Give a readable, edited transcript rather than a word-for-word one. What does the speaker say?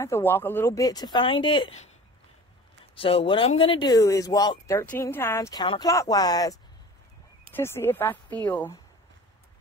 I have to walk a little bit to find it. So what I'm going to do is walk 13 times counterclockwise to see if I feel.